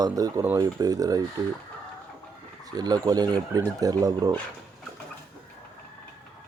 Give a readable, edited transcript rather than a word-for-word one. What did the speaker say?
வந்து குணமாகி போயிடுது. ரைட்டு. எல்லா கோழியும் எப்படின்னு தெரில ப்ரோ.